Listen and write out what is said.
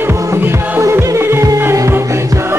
Mulindilile.